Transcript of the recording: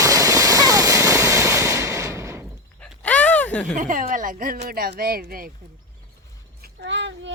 ઓલા ગલુડા બે બે.